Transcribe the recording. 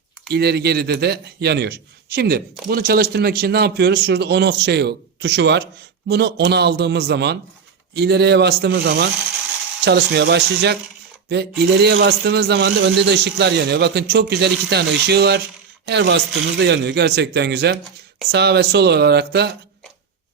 İleri geride de yanıyor. Şimdi bunu çalıştırmak için ne yapıyoruz? Şurada on off şey tuşu var. Bunu on'a aldığımız zaman, ileriye bastığımız zaman çalışmaya başlayacak. Ve ileriye bastığımız zaman da önde de ışıklar yanıyor. Bakın, çok güzel iki tane ışığı var. Her bastığımızda yanıyor. Gerçekten güzel. Sağ ve sol olarak da.